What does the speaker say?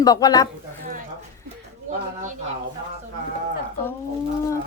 บอกว่ารับ ป้าหน้าขาวมากค่ะ อ๋อ